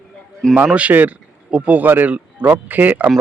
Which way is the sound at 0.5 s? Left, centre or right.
Right.